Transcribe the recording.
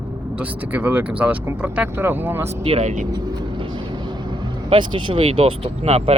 Досить таки великим залишком протектора, гума у нас Pirelli. Безключовий доступ на